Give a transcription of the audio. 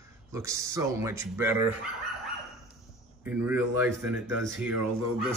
Looks so much better in real life than it does here, although